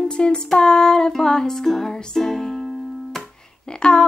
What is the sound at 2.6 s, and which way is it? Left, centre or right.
Music, centre.